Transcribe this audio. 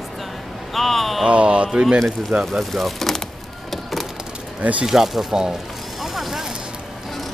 Done. Oh, 3 minutes is up. Let's go. And she dropped her phone. Oh my gosh.